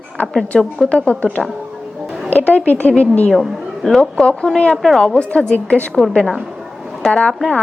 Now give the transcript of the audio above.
আপনার যোগ্যতা কতটা। এটাই পৃথিবীর নিয়ম। লোক কখনোই আপনার অবস্থা জিজ্ঞেস করবে না, তারা আপনার।